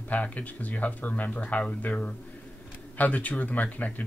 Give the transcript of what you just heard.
Package, because you have to remember how the two of them are connected.